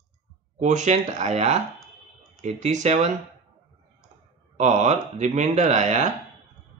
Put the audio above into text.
Quotient आया 87 और reminder आया।